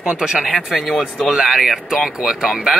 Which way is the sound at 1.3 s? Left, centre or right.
Centre.